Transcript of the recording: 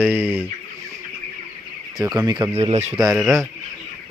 त्यो कमी कमजोरीलाई सुधारेर।